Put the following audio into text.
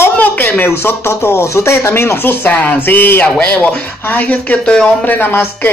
¿Cómo que me usó todos? Ustedes también nos usan, sí, a huevo. Ay, es que este hombre nada más que...